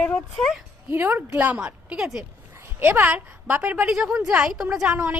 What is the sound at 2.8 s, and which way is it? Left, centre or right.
A woman's voice, right.